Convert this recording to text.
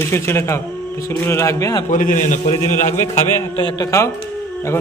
Biscuit ছেড়ে খাও, বিস্কুটগুলো রাখবে, হ্যাঁ, পলিথিনে না, পলিথিনে রাখবে, খাবে, একটা একটা খাও এখন।